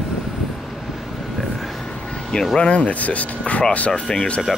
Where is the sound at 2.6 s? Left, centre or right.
Left.